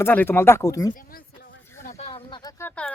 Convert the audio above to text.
झालंय, तुम्हाला दाखवतो मी.